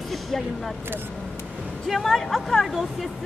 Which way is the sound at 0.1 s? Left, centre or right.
Centre.